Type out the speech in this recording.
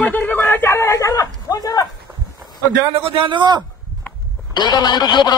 ध्यान रखो, ध्यान रखो। डेल्टा 920।